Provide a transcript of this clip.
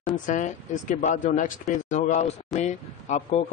हैं। इसके बाद जो नेक्स्ट पेज होगा उसमें आपको।